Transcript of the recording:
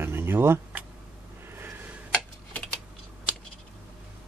На него.